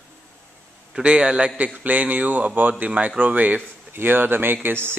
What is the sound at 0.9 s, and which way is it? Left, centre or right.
Speech, centre.